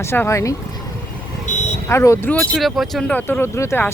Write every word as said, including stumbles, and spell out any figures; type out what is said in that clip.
আসা হয়নি। আর রৌদ্রুও ছিল প্রচণ্ড, অত রৌদ্রুতে।